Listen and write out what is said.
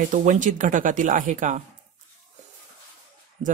तो वंचित घटकातील आहे का? जर